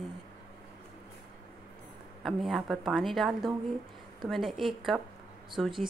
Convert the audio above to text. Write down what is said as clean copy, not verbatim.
अब मैं यहाँ पर पानी डाल दूँगी। तो मैंने 1 कप सूजी।